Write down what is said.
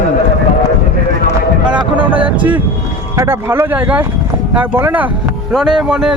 আর এখন আমরা যাচ্ছি একটা ভালো জায়গায়। আর বলে না, রনে মনে।